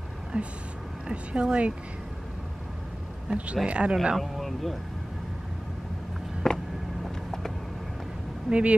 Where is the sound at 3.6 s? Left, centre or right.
Right.